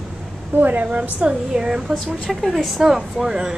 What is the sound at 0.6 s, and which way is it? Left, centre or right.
Speech, right.